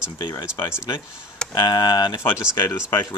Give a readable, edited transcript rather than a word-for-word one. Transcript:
And B roads basically. And if I just go to the spatial